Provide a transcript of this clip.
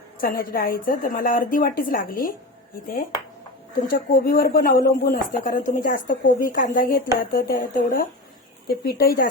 चण्याच्या डाळीचं, तर मला अर्धी वाटीच लागली इथे. तुमच्या कोबीवर पण अवलंबून असतं, कारण तुम्ही जास्त कोबी कांदा घेतला तर तेवढं ते पीठही जास्त.